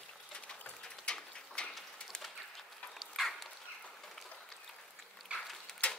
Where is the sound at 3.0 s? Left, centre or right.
Centre.